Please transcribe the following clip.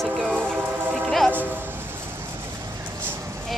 To go pick it up.